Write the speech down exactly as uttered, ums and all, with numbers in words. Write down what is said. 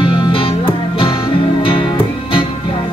(no speech)